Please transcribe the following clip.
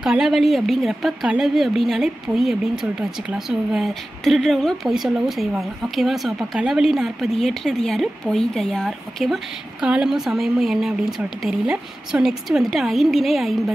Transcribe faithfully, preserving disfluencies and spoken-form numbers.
களவழி அப்படிங்கிறப்ப களவு அப்படின்னாலே பொய் அப்படின்னு சொல்லிட்டு வச்சுக்கலாம். ஸோ திருடுறவங்க பொய் சொல்லவும் செய்வாங்க. ஓகேவா? ஸோ அப்போ களவழி நாற்பது இயற்றினது யார்? பொய்கையார். ஓகேவா? காலமும் சமயமும் என்ன அப்படின்னு சொல்லிட்டு தெரியல. ஸோ நெக்ஸ்ட் வந்துட்டு ஐந்திணை ஐம்பது.